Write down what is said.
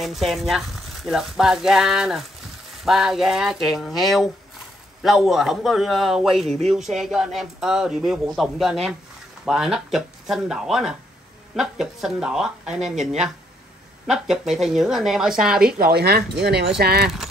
Em xem nha, như là ba ga nè, ba ga kèn heo. Lâu rồi không có quay review xe cho anh em, review phụ tùng cho anh em. Và nắp chụp xanh đỏ nè, nắp chụp xanh đỏ anh em nhìn nha. Nắp chụp này thì những anh em ở xa biết rồi ha, những anh em ở xa.